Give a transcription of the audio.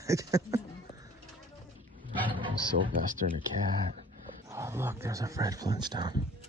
Sylvester the cat. Oh, look, there's a Fred Flintstone.